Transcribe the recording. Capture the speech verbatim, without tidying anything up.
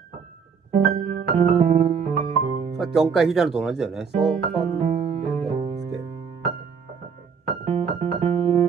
さっき音階弾いたのと同じだよね。ソファミレドスケール。